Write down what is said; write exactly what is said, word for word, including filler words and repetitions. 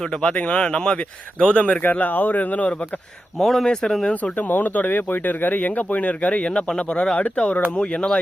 சொல்லிட்டு பார்த்தீங்கன்னா நம்ம வி- கௌதம் இருக்கார்ல, அவர் இருந்துன்னு ஒரு பக்கம் மௌனமே சிறந்ததுன்னு சொல்லிட்டு மௌனத்தோடவே போயிட்டு இருக்காரு. எங்க போயின்னு இருக்காரு, என்ன பண்ண போறாரு, அடுத்து அவரோட மூவ் என்னவா?